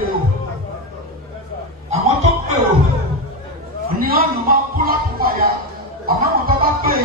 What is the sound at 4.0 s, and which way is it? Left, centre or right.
Music, right.